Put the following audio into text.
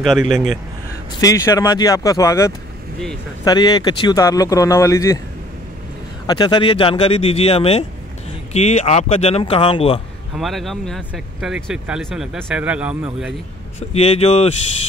जानकारी लेंगे। सी शर्मा जी, आपका स्वागत। जी सर। सर ये कच्ची उतार लो कोरोना वाली जी। अच्छा सर, ये जानकारी दीजिए हमें कि आपका जन्म कहाँ हुआ? हमारा गांव यहाँ सेक्टर 141 में लगता है, सैदरा गांव में हुआ जी। ये जो